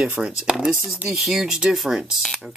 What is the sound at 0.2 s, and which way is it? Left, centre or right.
Speech, centre.